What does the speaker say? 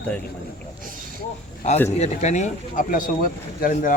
आज या ठिकाणी आपल्यासोबत जालिंदर.